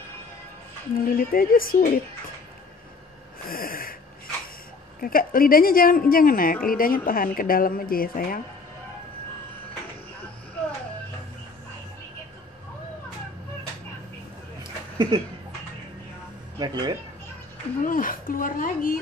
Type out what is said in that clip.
Ngelilitnya aja sulit. Kakak, lidahnya jangan naik, lidahnya tahan ke dalam aja ya sayang. Naik lilit? Keluar lagi.